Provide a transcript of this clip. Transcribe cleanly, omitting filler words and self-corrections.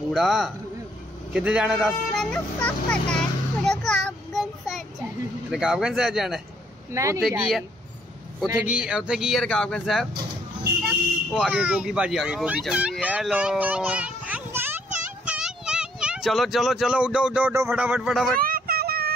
बूढ़ा कितने जाना दस? मैंने सब पता है, रकाबगंज साहब जाना। रकाबगंज साहब जाना है? उत्थे की है? उत्थे की है रकाबगंज साहब? वो आगे गोगी बाजी, आगे गोगी चल। हेलो, चलो चलो चलो, उठो उठो उठो, फटाफट फटाफट।